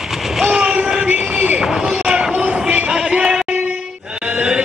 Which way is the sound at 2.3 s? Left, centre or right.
Right.